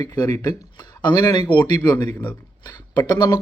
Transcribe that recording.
കയറിയിട്ട് അങ്ങനെയാണ് എനിക്ക് OTP വന്നിരിക്കുന്നത്. പെട്ടെന്ന് നമുക്ക്.